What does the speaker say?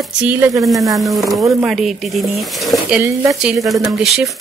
ಚೀಲಗಳನ್ನು ನಾನು ರೋಲ್ ಮಾಡಿ ಇಟ್ಟಿದ್ದೀನಿ. ಎಲ್ಲ ಚೀಲಗಳು ನಮಗೆ ಶಿಫ್ಟ್.